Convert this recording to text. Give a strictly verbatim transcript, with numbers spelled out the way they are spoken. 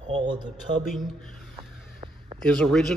All of the tubbing is original.